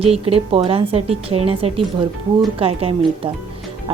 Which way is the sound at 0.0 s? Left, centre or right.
Right.